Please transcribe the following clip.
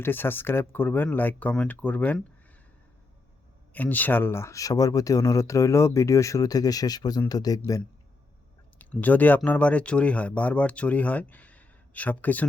Subscribe করবেন, like comment করবেন ইনশাআল্লাহ। সবার প্রতি অনুরোধ রইল, ভিডিও শুরু থেকে শেষ পর্যন্ত দেখবেন। যদি আপনার বাড়ি চুরি হয়, বারবার চুরি হয়, সব কিছু।